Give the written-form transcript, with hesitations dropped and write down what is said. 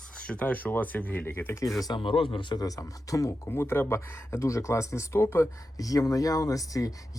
Считай, що у вас є в геліки. Такий же самий розмір, все те саме. Тому, кому треба дуже класні стопи, є в наявності.